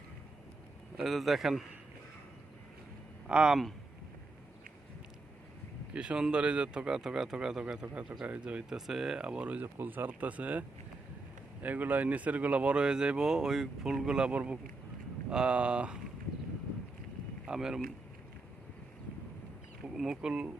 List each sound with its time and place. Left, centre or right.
1.0 s a man's voice: centre
3.2 s speech: centre
5.9 s speech: centre
17.4 s speech: centre
20.0 s speech: centre